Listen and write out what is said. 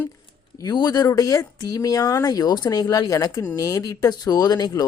யூதருடைய தீமையான யோசனைகளால் எனக்கு நேரிட்ட சோதனைகளோ.